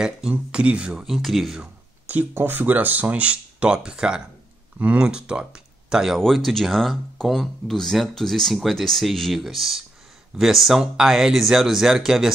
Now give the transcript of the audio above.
É incrível, incrível. Que configurações top, cara. Muito top. Tá aí, ó, 8 de RAM com 256 GB. Versão AL00, que é a versão